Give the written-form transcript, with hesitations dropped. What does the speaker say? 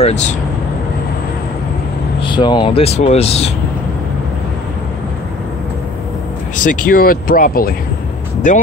So this was secured properly. The